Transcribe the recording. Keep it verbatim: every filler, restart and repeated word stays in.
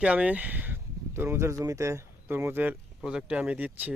আমি তরমুজের জমিতে তরমুজের প্রজেক্টে আমি দিচ্ছি।